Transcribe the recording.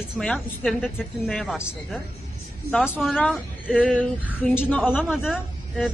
Yırtmaya, üstlerinde tepinmeye başladı. Daha sonra hıncını alamadı.